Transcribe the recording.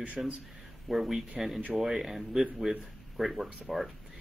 Where we can enjoy and live with great works of art.